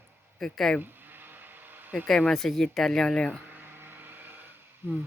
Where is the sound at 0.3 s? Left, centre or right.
Centre.